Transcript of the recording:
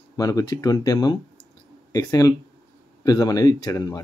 మనకు వచ్చి 20 mm ఎక్సంగల్ prism అనేది ఇచ్చాడనమాట.